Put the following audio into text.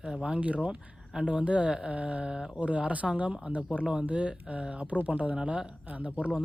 வாங்கிடுறோம். And வந்து ஒரு அரசாங்கம் அந்த பொருளை வந்து அப்ரூவ் பண்ணுறதுனால அந்த பொருள் வந்து.